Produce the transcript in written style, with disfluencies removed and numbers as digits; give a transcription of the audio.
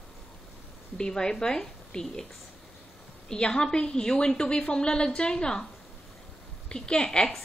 Dy by dx। यहाँ पे u into we formula लग जाएगा, ठीक है। X।